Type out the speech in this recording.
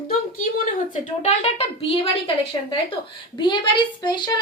একদম কি মনে হচ্ছে টোটালটা একটা বিয়ে বাড়ি কালেকশন, তাই তো? বিয়ে বাড়ি স্পেশাল।